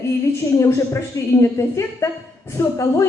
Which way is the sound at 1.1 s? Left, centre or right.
Left.